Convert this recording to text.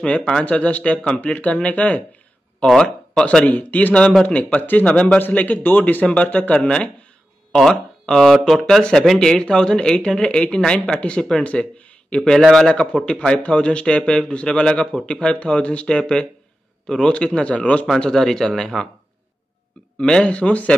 में 5000 step complete करने का है और सॉरी 30 नवंबर नहीं, 25 नवंबर से लेकर 2 दिसंबर तक करना है। और टोटल 78,889 पार्टिसिपेंट्स है। ये पहला वाला का 45,000 स्टेप है, दूसरे वाला का 45,000 स्टेप है। तो रोज़ कितना चलना, रोज़ 5,000 ही चलना है। हाँ, मैं हूँ।